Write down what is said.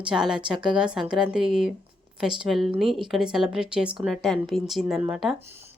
చాలా చక్కగా సంక్రాంతి ఫెస్టివల్ని ఇక్కడ సెలబ్రేట్ చేసుకున్నట్టే అనిపించింది అనమాట.